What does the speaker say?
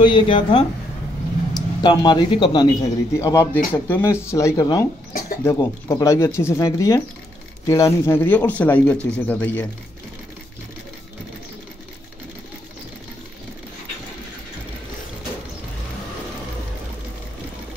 तो ये क्या था, टाम मार रही थी, कपड़ा नहीं फेंक रही थी। अब आप देख सकते हो मैं सिलाई कर रहा हूँ, देखो कपड़ा भी अच्छे से फेंक रही है, टेढ़ा नहीं फेंक रही है और सिलाई भी अच्छे से कर रही है।